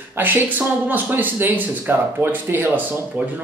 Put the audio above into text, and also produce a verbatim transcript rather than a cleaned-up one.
Achei que são algumas coincidências, cara. Pode ter relação, pode não.